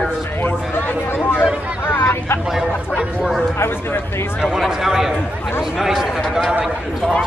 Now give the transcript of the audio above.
Sports, you play three more. I was gonna face. I want to tell you, it was nice to have a guy like you to talk.